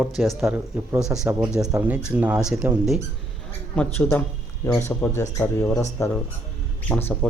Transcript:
చేస్తారు, ఎప్పుడోసారి సపోర్ట్ చేస్తారని చిన్న ఆశ అయితే ఉంది. మరి చూద్దాం ఎవరు సపోర్ట్ చేస్తారు, ఎవరు వస్తారు, మన సపోర్ట్.